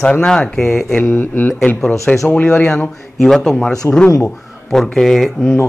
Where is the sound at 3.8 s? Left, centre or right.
Left.